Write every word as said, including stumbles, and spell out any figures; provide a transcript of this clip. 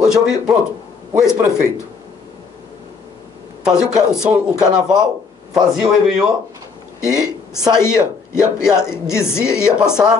Hoje eu vi, pronto, o ex-prefeito fazia o, o, o carnaval, fazia o Réveillon e saía, ia, ia, dizia, ia passar.